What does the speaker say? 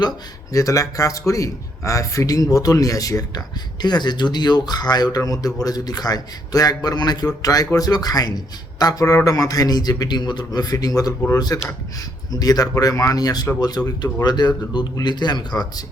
যে তাহলে এক কাজ করি, ফিডিং বোতল নিয়ে আসি একটা, ঠিক আছে, যদি ও খায় ওটার মধ্যে ভরে যদি খায়। তো একবার মনে হয় কেউ ট্রাই করেছিল, খায়নি। তারপরে আর ওটা মাথায় নেই যে ফিডিং বোতল পড়ে রয়েছে থাক। দিয়ে তারপরে মা নিয়ে আসলো, বলছে ওকে একটু ভরে দে দুধ গুলিতে, আমি খাওয়াচ্ছি।